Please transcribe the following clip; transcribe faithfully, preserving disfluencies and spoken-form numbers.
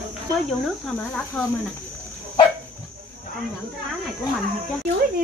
Mới vô nước thôi mà nó đã thơm rồi nè. Công nhận cái lá này của mình thì chứ. Chuối đi.